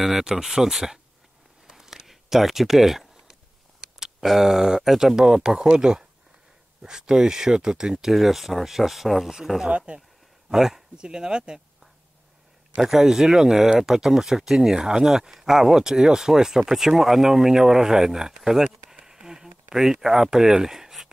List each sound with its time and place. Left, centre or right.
0.2 s speech: centre
1.7 s a sound: centre
4.0 s speech: centre
8.1 s speech: centre
9.7 s speech: right
10.5 s a man's voice: centre
12.7 s speech: centre